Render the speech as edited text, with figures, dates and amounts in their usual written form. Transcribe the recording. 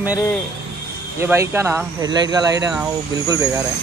मेरे ये बाइक का ना हेडलाइट का लाइट है ना, वो बिल्कुल बेकार है।